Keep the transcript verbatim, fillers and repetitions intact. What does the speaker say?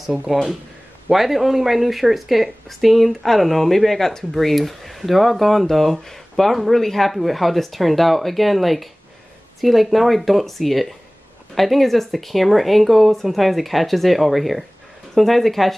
Also gone. Why did only my new shirts get stained? I don't know. Maybe I got too brave. They're all gone though. But I'm really happy with how this turned out. Again, like, see, like now I don't see it. I think it's just the camera angle. Sometimes it catches it over here. Sometimes it catches